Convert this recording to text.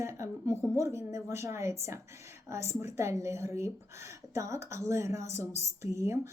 Мухомор, він не вважається смертельний гриб, так, але разом з тим.